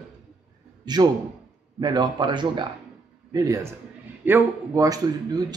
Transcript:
Jogo, melhor para jogar. Beleza. Eu gosto do